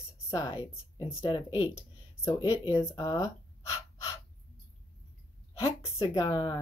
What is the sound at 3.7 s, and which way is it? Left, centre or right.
Gasp, centre.